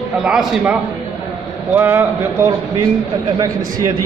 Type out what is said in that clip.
العاصمة وبقرب من الأماكن السيادية.